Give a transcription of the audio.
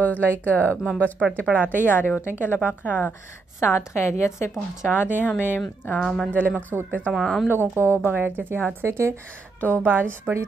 Like हम बस पढ़ते पढ़ाते ही आ रहे होते हैं कि अल्लाह पाक साथ खैरियत से पहुंचा दें हमें मंज़िल मकसूद पे तमाम लोगों को बग़ैर किसी हादसे के। तो बारिश बड़ी।